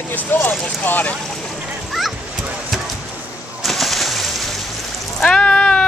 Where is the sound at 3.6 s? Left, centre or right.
Centre.